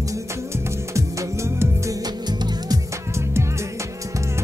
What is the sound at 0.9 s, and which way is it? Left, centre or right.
Music, right.